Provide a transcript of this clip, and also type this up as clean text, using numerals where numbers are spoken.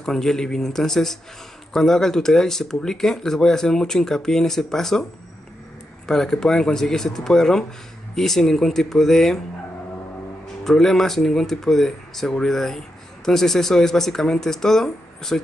Con Jelly Bean. Entonces, cuando haga el tutorial y se publique, les voy a hacer mucho hincapié en ese paso para que puedan conseguir este tipo de ROM y sin ningún tipo de problemas, sin ningún tipo de seguridad ahí. Entonces eso es básicamente es todo. Yo soy